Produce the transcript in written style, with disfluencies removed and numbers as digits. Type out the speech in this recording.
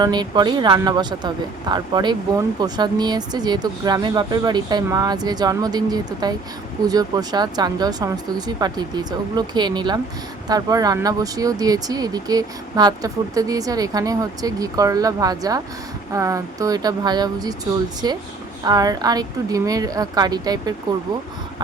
কারণ এরপরেই রান্না বসাতে হবে। তারপরে বোন প্রসাদ নিয়ে এসছে, যেহেতু গ্রামে বাপের বাড়ি, তাই মা আজকে জন্মদিন যেহেতু, তাই পুজোর প্রসাদ, চাঞ্জল সমস্ত কিছুই পাঠিয়ে দিয়েছে, ওগুলো খেয়ে নিলাম। তারপর রান্না বসিয়েও দিয়েছি। এদিকে ভাতটা ফুটতে দিয়েছে, আর এখানে হচ্ছে ঘি করলা ভাজা, তো এটা ভাজাভুজি চলছে। আর একটু ডিমের কারি টাইপের করব।